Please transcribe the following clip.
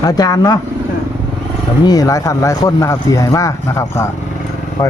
อาจารย์เนาะ ก็มีหลายท่านหลายคนนะครับที่ให้มานะครับก็ คอย